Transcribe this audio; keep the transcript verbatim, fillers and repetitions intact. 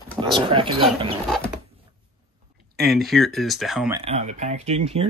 Let's crack it open. And here is the helmet out of the packaging here.